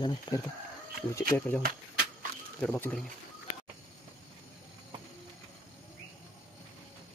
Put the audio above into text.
जाना है पेड़ पर, नीचे पेड़ पर जाऊँगा, फिर बॉक्सिंग करेंगे।